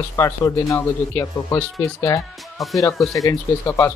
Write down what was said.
Password देना होगा जो कि आपका फर्स्ट स्पेस का है, और फिर आपको सेकंड स्पेस का पासवर्ड।